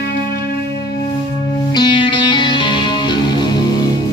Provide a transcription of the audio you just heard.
(no speech)